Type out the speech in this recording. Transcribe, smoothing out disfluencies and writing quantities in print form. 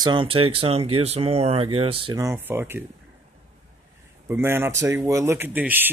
Some, take some, give some more, I guess. You know, fuck it. But man, I'll tell you what, look at this shit.